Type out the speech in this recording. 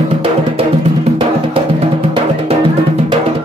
(no speech)